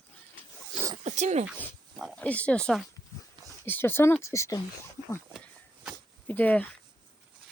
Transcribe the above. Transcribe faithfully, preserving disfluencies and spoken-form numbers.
Atayım mı? İstiyorsan. İstiyorsan at, istemiyorsan. Bir de.